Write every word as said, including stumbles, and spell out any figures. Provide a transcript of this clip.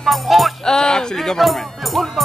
It's actually government.